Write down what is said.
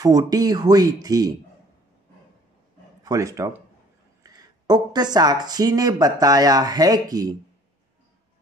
फूटी हुई थी। Full stop. उक्त साक्षी ने बताया है कि।